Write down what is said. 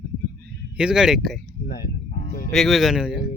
हीच गाडी आहे काय? नाही. वेगवेगळं नियोजन.